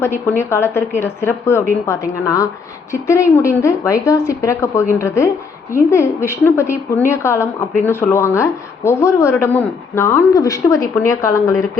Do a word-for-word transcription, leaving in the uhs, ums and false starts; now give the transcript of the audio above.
புண்ணிய காலத்திற்கு சிறப்பு அப்படின்னு பார்த்தீங்கன்னா, சித்திரை முடிந்து வைகாசி பிறக்க போகின்றது. இது விஷ்ணுபதி புண்ணிய காலம் அப்படின்னு சொல்லுவாங்க. ஒவ்வொரு வருடமும் நான்கு விஷ்ணுபதி புண்ணிய காலங்கள் இருக்குது.